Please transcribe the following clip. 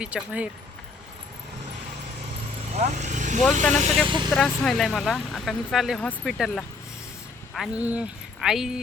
तिच्या बाहेर बोलताना सगळ्या खूप त्रास व्हायलाय मला. आता मी चालले हॉस्पिटलला आणि आई.